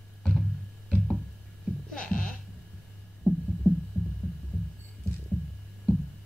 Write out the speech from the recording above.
Mẹ.